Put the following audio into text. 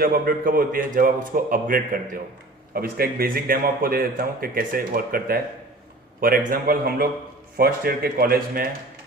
जब अपडेट कब होती है? जब आप उसको अपग्रेड करते हो। अब इसका एक बेसिक डेमो आपको दे देता हूँ कि कैसे वर्क करता है। फॉर एग्जाम्पल, हम लोग फर्स्ट ईयर के कॉलेज में।